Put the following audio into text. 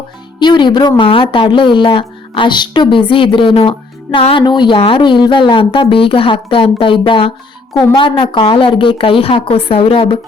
ಇವರಿಬ್ರು ಮಾತಾಡ್ಲೇ ಇಲ್ಲ. ಅಷ್ಟು ಬ್ಯುಸಿ ಇದ್ರೇನೋ, ನಾನು ಯಾರು ಇಲ್ವಲ್ಲ ಅಂತ ಬೀಗ ಹಾಕ್ತೆ ಅಂತ ಇದ್ದ ಕುಮಾರ್ನ ಕಾಲರ್ಗೆ ಕೈ ಹಾಕೋ ಸೌರಭ್.